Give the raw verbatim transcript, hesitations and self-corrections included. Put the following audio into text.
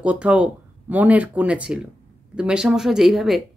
কোথাও মনের কোণে ছিল, কিন্তু মেশামশাই যেইভাবে।